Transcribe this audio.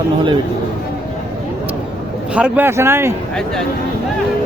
হলে বিক্রি করবো। ফারুক ভাই আসে নাই?